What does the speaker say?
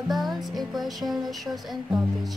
Balanced equation ratios and profit.